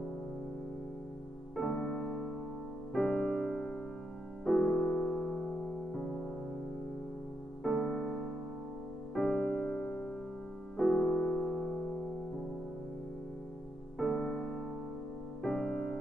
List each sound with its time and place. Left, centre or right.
1.6 s music: centre
7.8 s music: centre
13.9 s music: centre